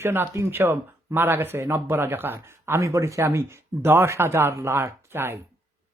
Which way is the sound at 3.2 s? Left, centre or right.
Right.